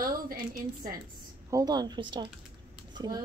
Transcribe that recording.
Clove and incense. Hold on, Christoph.